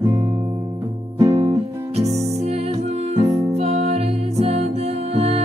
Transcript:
Kisses on the foreheads of the